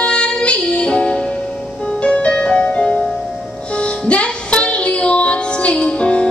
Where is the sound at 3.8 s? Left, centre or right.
Left.